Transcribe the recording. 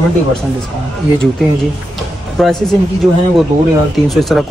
70% discount. ये जूते हैं जी, प्राइसेस इनकी जो हैं वो 2 रियाल 300 इस तरह।